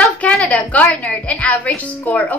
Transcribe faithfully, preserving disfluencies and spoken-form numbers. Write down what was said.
Canada garnered an average score of